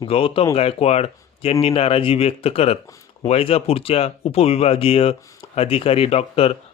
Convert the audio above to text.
गौतम गायकवाड यांनी नाराजी व्यक्त करत वैजापूरच्या उपविभागीय अधिकारी डॉक्टर.